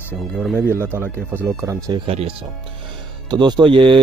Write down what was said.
से होंगे और मैं भी अल्लाह ताला के फज़ल करम से खैरियत से हूँ। तो दोस्तों, ये